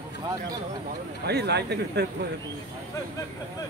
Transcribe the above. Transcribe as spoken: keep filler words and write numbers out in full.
ভাই লাইটটা।